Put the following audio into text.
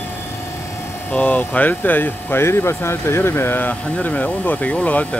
과열이 발생할 때, 여름에, 한여름에 온도가 되게 올라갈 때.